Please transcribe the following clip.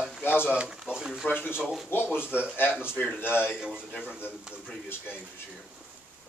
Guys, both of you freshmen, so what was the atmosphere today, and was it different than previous games this year?